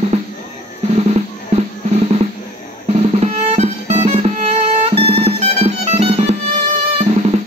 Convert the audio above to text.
(no speech)